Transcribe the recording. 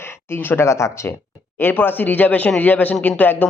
300 টাকা থাকছে। এরপর আসি রিজার্ভেশন। রিজার্ভেশন কিন্তু একদম।